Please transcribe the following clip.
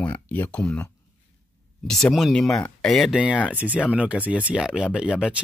A yɛkum no. Nti sɛ monnim a, ɛyɛ den a sisi a me ne wo kɛsɛ yɛsi yɛabɛkye.